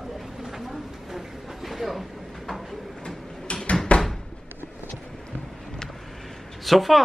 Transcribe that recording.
So far.